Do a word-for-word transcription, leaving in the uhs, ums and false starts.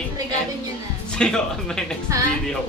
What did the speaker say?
Regalo niyo na. See you on my next Ha? Video.